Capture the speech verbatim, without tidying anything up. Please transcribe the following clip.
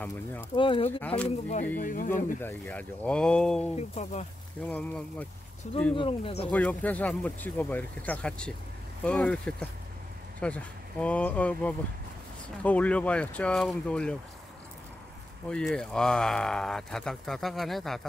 하면요. 와, 여기 달린 거 봐. 이게, 이거, 이거, 이겁니다. 이게 아주. 어우. 이거 봐봐. 이거 막, 막, 주렁주렁 매달려. 그 옆에서 한번 찍어봐. 이렇게 자, 같이. 어, 이렇게 딱. 자, 자. 어, 어, 봐봐. 더 올려봐요. 조금 더 올려봐. 어, 예. 와, 다닥다닥하네, 다닥.